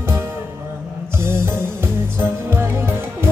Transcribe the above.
望着窗外。